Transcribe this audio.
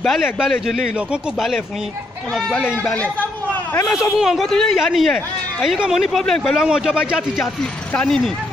Gbálẹ̀ gbálẹ̀jẹ̀ lé ìlọ kán kó gbálẹ̀ fún yín, kán máa fi gbálẹ̀ yín gbálẹ̀. Ẹ má sọ fún wọn nǹkan tó yẹ ìyá nìyẹn. Ẹ̀yin kọ́ mo ní problem pẹ̀lú àwọn ìjọba játijàti ta ni.